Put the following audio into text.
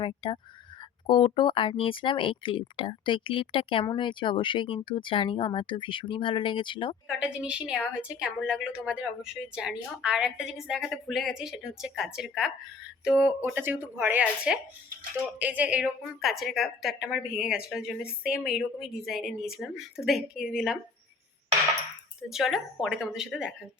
একটা কৌটো আর নিয়েছিলাম এই ক্লিপটা। তো এই ক্লিপটা কেমন হয়েছে অবশ্যই কিন্তু জানিও, আমার তো ভীষণই ভালো লেগেছিলো। কটা জিনিসই নেওয়া হয়েছে, কেমন লাগলো তোমাদের অবশ্যই জানিও। আর একটা জিনিস দেখাতে ভুলে গেছি, সেটা হচ্ছে কাচের কাপ। তো ওটা যেহেতু ঘরে আছে, তো এই যে এরকম কাচের কাপ, তো একটা আমার ভেঙে গেছিলো, ওই জন্য সেম এইরকমই ডিজাইনে নিয়েছিলাম, তো দেখিয়ে দিলাম। তো চলো পরে তোমাদের সাথে দেখা হচ্ছে।